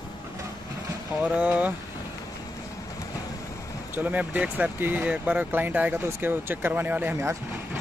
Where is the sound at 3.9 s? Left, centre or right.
Right.